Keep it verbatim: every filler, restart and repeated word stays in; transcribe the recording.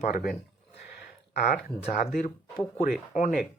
পারবেন। আর যাদের পুকুরে অনেক।